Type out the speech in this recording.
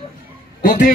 Guang the.